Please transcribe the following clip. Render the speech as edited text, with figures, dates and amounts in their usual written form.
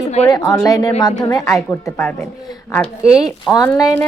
করে অনলাইনের মাধ্যমে আয় করতে পারবেন। আর এই অনলাইনের